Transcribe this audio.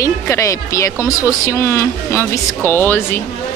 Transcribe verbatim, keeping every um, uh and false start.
Bem crepe, é como se fosse um, uma viscose.